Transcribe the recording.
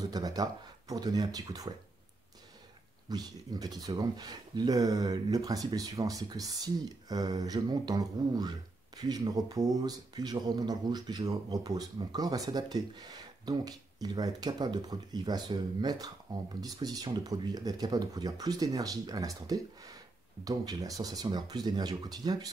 De Tabata pour donner un petit coup de fouet. Oui, une petite seconde. Le principe est le suivant, c'est que si je monte dans le rouge, puis je me repose, puis je remonte dans le rouge, puis je repose, mon corps va s'adapter. Donc, il va être capable de produire, il va se mettre en disposition de produire, d'être capable de produire plus d'énergie à l'instant T. Donc, j'ai la sensation d'avoir plus d'énergie au quotidien, puisque